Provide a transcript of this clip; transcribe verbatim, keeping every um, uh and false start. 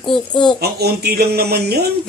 Kukuk. Ang unti lang naman yan.